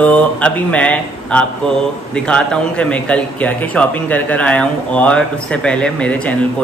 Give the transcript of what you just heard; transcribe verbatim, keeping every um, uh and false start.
तो अभी मैं आपको दिखाता हूँ कि मैं कल क्या क्या शॉपिंग कर कर आया हूँ। और उससे पहले मेरे चैनल को।